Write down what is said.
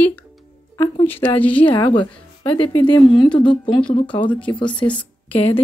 E a quantidade de água vai depender muito do ponto do caldo que vocês querem.